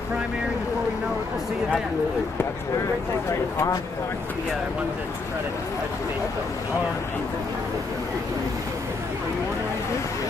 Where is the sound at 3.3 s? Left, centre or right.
Left.